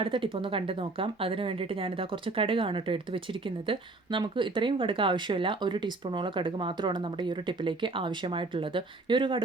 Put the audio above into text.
അടുത്ത ടിപ്പൊന്ന് കണ്ടു നോക്കാം. അതിന് വേണ്ടിയിട്ട് ഞാനിതാ കുറച്ച് കടുകാണ് കേട്ടോ എടുത്ത് വെച്ചിരിക്കുന്നത്. നമുക്ക് ഇത്രയും കടുക് ആവശ്യമില്ല, ഒരു ടീസ്പൂണോളം കടുക് മാത്രമാണ് നമ്മുടെ ഈ ഒരു ടിപ്പിലേക്ക് ആവശ്യമായിട്ടുള്ളത്. ഈ ഒരു കടുക്